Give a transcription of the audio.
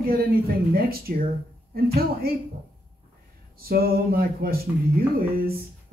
Get anything next year until April. So my question to you is,